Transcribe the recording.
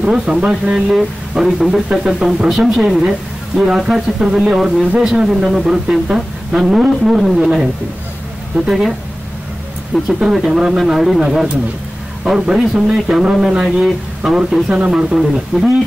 ಸಂಭಾಷಣೆಯಲ್ಲಿ ಅವ್ರಿಗೆ ಬಂದಿರತಕ್ಕಂಥ ಒಂದು ಪ್ರಶಂಸೆ ಏನಿದೆ ಈ ರಾಖಾ ಚಿತ್ರದಲ್ಲಿ ಅವರ ನಿರ್ದೇಶನದಿಂದನೂ ಬರುತ್ತೆ ಅಂತ ನಾನು 100ಕ್ಕೆ 100 ನಿಮಗೆಲ್ಲ ಹೇಳ್ತೀನಿ. ಜೊತೆಗೆ ಈ ಚಿತ್ರದ cameraman RD Nagarjun ಅವರು ಬರೀ ಸುಮ್ಮನೆ ಕ್ಯಾಮ್ರಾಮನ್ ಆಗಿ ಅವ್ರ ಕೆಲಸನ ಮಾಡ್ಕೊಂಡಿಲ್ಲ, ಇಡೀ.